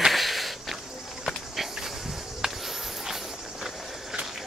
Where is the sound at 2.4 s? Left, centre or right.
Centre.